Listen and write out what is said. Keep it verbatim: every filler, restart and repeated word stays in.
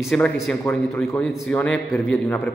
Mi sembra che sia ancora indietro di condizione per via di una preparazione.